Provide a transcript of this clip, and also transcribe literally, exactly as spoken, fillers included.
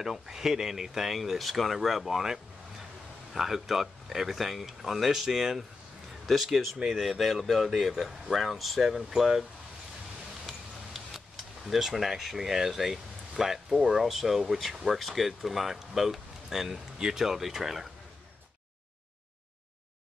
I don't hit anything that's gonna rub on it. I hooked up everything on this end. This gives me the availability of a round seven plug. This one actually has a flat four also, which works good for my boat and utility trailer.